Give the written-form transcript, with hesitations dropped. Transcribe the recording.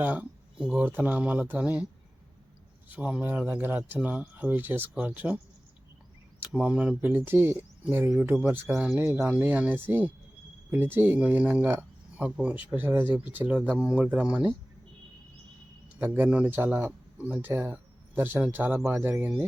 గోర్తనామాలతోని స్వామివారి దగ్గర అర్చన అవి చేసుకోవచ్చు. మమ్మల్ని పిలిచి మీరు యూట్యూబర్స్ కదండి రండి అనేసి పిలిచి ఈ విధంగా మాకు స్పెషల్గా చేయించారు ముంగడికి రమ్మని. దగ్గర నుండి చాలా మంచిగా దర్శనం చాలా బాగా జరిగింది.